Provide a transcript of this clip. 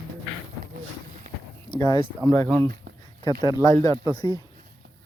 Guys, আমরা এখন ক্ষেতের লাইল দিয়ে আটতাছি।